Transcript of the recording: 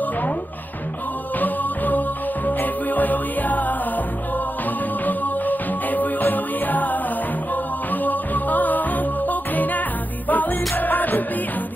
Everywhere we are, everywhere we are. Oh, okay, now I be ballin', I be.